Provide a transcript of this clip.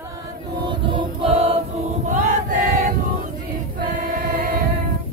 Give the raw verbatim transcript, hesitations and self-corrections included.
Santo do povo, modelo de fé.